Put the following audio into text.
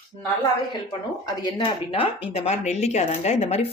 நல்லாவே ஹெல்ப் பண்ணும். அது என்ன அப்படின்னா, இந்த மாதிரி நெல்லிக்காய் தாங்க. இந்த மாதிரி.